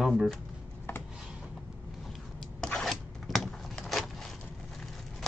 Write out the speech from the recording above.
Numbered.